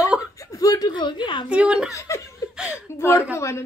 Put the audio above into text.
बोटुको हो कि हाम्रो बोर्डको भन।